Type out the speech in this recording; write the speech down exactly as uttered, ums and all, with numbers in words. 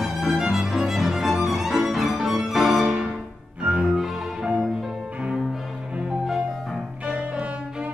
(no speech)